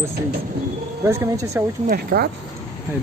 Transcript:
Vocês. Basicamente esse é o último mercado.